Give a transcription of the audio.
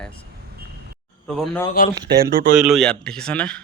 তো বন্ধুসকল, ট্ৰেইনটো তৰিলোঁ ইয়াত, দেখিছেনে?